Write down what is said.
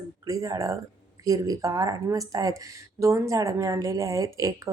सगळी झाडं हिरवीगार आणि मस्त आहेत. दोन झाडं मी आणलेली आहेत. एक.